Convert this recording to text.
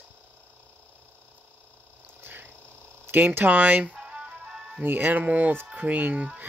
Game time. The animals cream.